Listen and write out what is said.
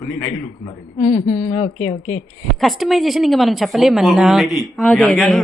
నైటీలు కుట్టుకున్నారండి. Okay okay, customization ఇంకా మనం చెప్పలేమన్నా. నైటీ. అదే.